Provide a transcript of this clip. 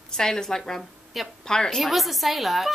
Sailors like rum. Yep. Pirates. He was a sailor.